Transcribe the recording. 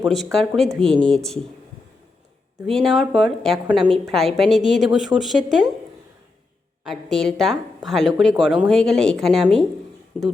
পরিষ্কার করে ধুয়ে নিয়েছি। ধুয়ে নেওয়ার পর এখন আমি ফ্রাই প্যানে দিয়ে দেবো সর্ষের তেল। আর তেলটা ভালো করে গরম হয়ে গেলে এখানে আমি